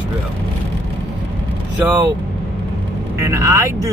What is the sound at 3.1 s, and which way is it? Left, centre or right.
Speech, centre.